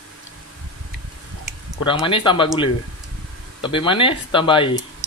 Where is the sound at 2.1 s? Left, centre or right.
Centre.